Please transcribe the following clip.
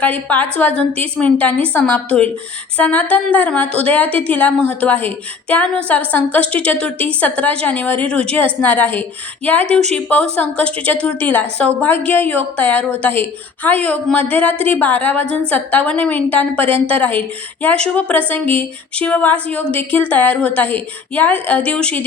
सकाळी 5 वाजून 30 मिनिटांनी समाप्त होईल. सनातन धर्मात उदयातिथीला महत्त्व आहे. त्यानुसार संकष्टी चतुर्थी ही 17 जानेवारी रोजी असणार आहे. या दिवशी पौष संकष्टी चतुर्थीला सौभाग्य योग तयार होत आहे. हा योग मध्यरात्री 12 वाजून 57 मिनिटांपर्यंत राहील. या शुभ प्रसंगी शिववास योग देखील तयार होत आहे. या दिवशी.